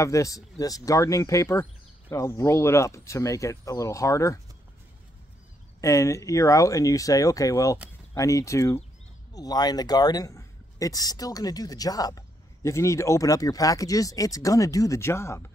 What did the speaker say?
Have this gardening paper. I'll roll it up to make it a little harder. And you're out and you say, okay, well, I need to line the garden. It's still going to do the job. If you need to open up your packages, it's going to do the job.